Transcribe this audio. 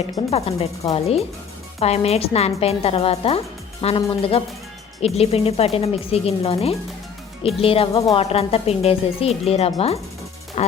పెట్టుకుని పక్కన పెట్టుకోవాలి. 5 మినిట్స్ నానిపోయిన తర్వాత మనం ముందుగా ఇడ్లీ పిండి పట్టిన మిక్సీ గిన్నెలోనే ఇడ్లీ రవ్వ వాటర్ అంతా పిండేసేసి ఇడ్లీ రవ్వ.